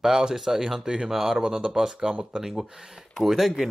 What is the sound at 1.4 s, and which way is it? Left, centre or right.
Speech, centre.